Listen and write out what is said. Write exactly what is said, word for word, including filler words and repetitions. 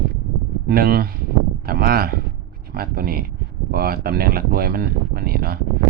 หนึ่ง ถ้ามาจะมาตัวนี้พอตำแหน่งหลักหน่วยมันมันนี่เนาะ